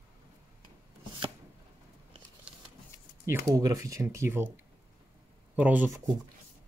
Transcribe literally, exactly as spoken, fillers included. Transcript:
И холографичен Тивъл. Розов кул.